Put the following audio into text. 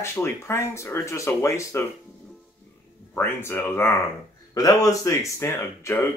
Actually pranks or just a waste of brain cells, I don't know. But that was the extent of